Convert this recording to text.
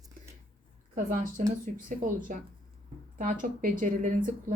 Kazançlarınız yüksek olacak. Daha çok becerilerinizi